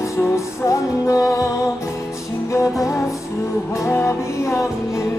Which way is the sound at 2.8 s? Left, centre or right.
Left.